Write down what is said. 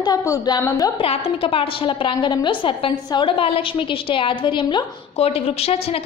అనంతాపూర్ గ్రామంలో ప్రాథమిక పాఠశాల ప్రాంగణంలో సర్పంచ్ సౌడ బాలలక్ష్మి కిష్టే ఆధ్వర్యంలో కోటి వృక్షార్చన.